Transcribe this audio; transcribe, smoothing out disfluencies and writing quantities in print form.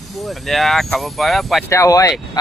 એટલે આ ખબર પડે 50 હોય.